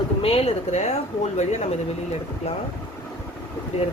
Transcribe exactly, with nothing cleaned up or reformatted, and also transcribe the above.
அதுக்கு மேலே இருக்கிற ஹோல் வழியாக நம்ம இதை வெளியில் எடுத்துக்கலாம். இப்படி.